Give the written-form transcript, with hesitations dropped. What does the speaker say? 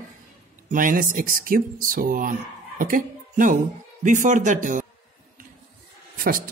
Minus x cube, so on. Okay, now before that, first.